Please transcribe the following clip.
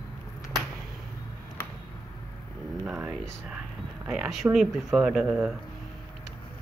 Nice. I actually prefer the